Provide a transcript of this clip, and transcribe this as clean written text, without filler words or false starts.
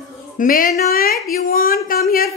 May night, you want come here.